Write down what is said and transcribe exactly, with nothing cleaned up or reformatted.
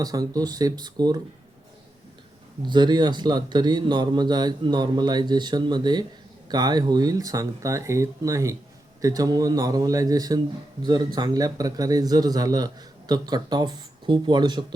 सांगतो, safe score जरी असला तरी नॉर्मलाय नॉर्मलायझेशनमध्ये काय होईल सांगता येत नाही. त्याच्यामुळं नॉर्मलायझेशन जर चांगल्या प्रकारे जर झालं तर कट ऑफ खूप वाढू शकतो.